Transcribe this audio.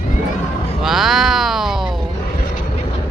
Wow!